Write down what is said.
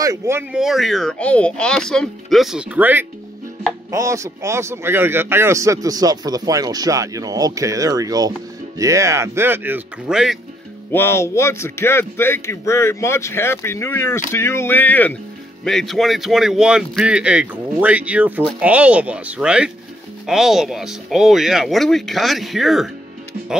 Right, one more here. Oh, awesome. This is great. Awesome, awesome. I gotta set this up for the final shot, you know. Okay, there we go. Yeah, that is great. Well, once again, thank you very much. Happy New Year's to you, Lee, and may 2021 be a great year for all of us, right? All of us. Oh, yeah. What do we got here?